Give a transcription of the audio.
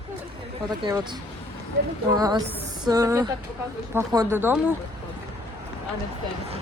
Отакий от у нас поход додому. А не в сенсі.